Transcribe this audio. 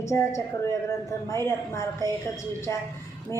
विचाराचा करूया ग्रंथ, मायऱ्यात मार्क एकच विचार. मी.